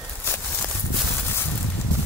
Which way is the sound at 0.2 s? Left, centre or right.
Left.